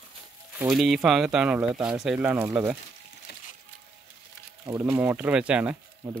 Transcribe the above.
Oil ഈ ഭാഗത്താണുള്ളത്, താഴെ സൈഡിലാണുള്ളത്. അവിടുന്ന് മോട്ടർ വെച്ചാണ് ഇങ്ങോട്ട്.